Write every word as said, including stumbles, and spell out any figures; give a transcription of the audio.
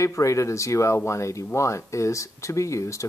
Tape rated as U L one eighty-one is to be used.